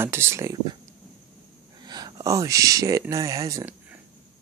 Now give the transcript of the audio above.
To sleep. Oh shit, no it hasn't.